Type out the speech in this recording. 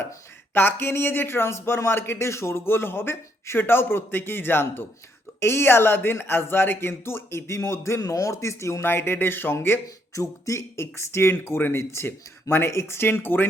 তাকে নিয়ে যে ট্রান্সফার মার্কেটে শোরগোল হবে সেটাও প্রত্যেকেই জানতো। তো এই আলাদিন আজারে কিন্তু ইতিমধ্যে নর্থ ইস্ট ইউনাইটেডের সঙ্গে চুক্তি এক্সটেন্ড করে নিচ্ছে, মানে এক্সটেন্ড করে।